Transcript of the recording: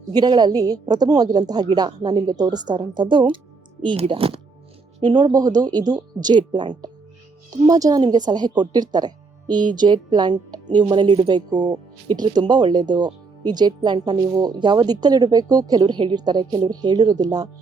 ಗಿಡಗಳಲ್ಲಿ ಪ್ರಥಮವಾಗಿರುವಂತಹ ಗಿಡ ನಾನು ನಿಮಗೆ ತೋರಿಸ್ತಾ ಇರೋಂಥದ್ದು ಈ ಗಿಡ. ನೀವು ನೋಡಬಹುದು, ಇದು ಜೇಡ್ ಪ್ಲಾಂಟ್. ತುಂಬ ಜನ ನಿಮಗೆ ಸಲಹೆ ಕೊಟ್ಟಿರ್ತಾರೆ, ಈ ಜೇಡ್ ಪ್ಲಾಂಟ್ ನೀವು ಮನೇಲಿ ಇಡಬೇಕು, ಇಟ್ಟರೆ ತುಂಬ ಒಳ್ಳೆಯದು. ಈ ಜೇಡ್ ಪ್ಲಾಂಟ್ನ ನೀವು ಯಾವ ದಿಕ್ಕಲ್ಲಿ ಇಡಬೇಕು ಕೆಲವರು ಹೇಳಿರ್ತಾರೆ, ಕೆಲವರು ಹೇಳಿರೋದಿಲ್ಲ.